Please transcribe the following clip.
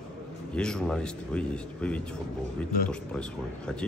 Есть журналисты, вы есть, вы видите футбол, видите то, что происходит. Хотите?